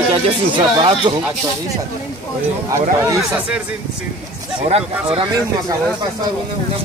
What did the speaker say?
Muchacho sin zapatos. Actualízate. Ahora mismo acabó de pasar una.